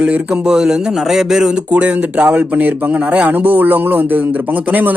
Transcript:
இருக்கும்போதுல இருந்து நிறைய பேர் வந்து கூட வந்து டிராவல் பண்ணியிருப்பாங்க. நிறைய அனுபவம் உள்ளவங்களும் வந்து இருந்திருப்பாங்க. துணை.